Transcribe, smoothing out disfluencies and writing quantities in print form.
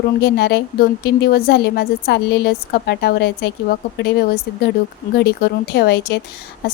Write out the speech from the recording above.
घेणार आहे. 2-3 दिवस झाले माझं चाललेलंच कपाट आवरायचं आहे किंवा कपडे व्यवस्थित घडी करून ठेवायचे आहेत.